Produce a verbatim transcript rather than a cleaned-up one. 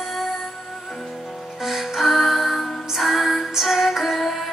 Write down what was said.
밤 산책을.